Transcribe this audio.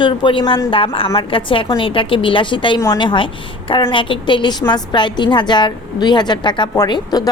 পরিমাণ দাম। আমার কাছে এখন এটাকে বিলাসিতাই মনে হয়, কারণ এক একটা ইলিশ মাছ প্রায় 3000 2000 টাকা পড়ে। তো।